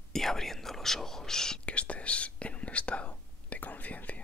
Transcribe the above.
Y abriendo los ojos, que estés en un estado de conciencia.